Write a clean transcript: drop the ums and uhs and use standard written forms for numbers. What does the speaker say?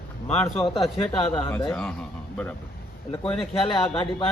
માણસો હતા, છેટા હતા. અચ્છા, હા હા હા બરાબર. એટલે કોઈને ખ્યાલ આ ગાડી પાસે.